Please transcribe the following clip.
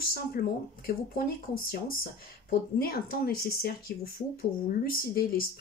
Simplement que vous preniez conscience, prenez un temps nécessaire qu'il vous faut pour vous lucider l'esprit.